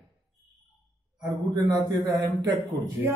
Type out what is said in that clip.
ଆର୍ ଗୁଟେ ନାତି ଏଟା ଏମଟେକ୍ କରୁଛେ।